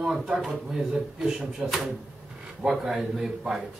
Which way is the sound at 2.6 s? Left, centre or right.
Centre.